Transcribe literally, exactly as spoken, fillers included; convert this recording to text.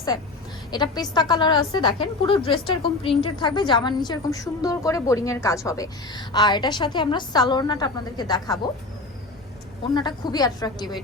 এটা পেস্তা কালার আছে। দেখেন, পুরো ড্রেসটা এরকম প্রিন্টেড থাকবে, জামার নিচে এরকম সুন্দর করে বোরিং এর কাজ হবে। আর এটার সাথে আমরা সালোয়ারটা আপনাদেরকে দেখাবো। ওড়নাটা খুবই অ্যাট্রাকটিভ।